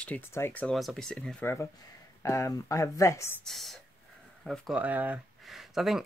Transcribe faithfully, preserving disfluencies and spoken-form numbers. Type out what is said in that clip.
Two to take, 'cause otherwise I'll be sitting here forever. Um, I have vests. I've got a... So I think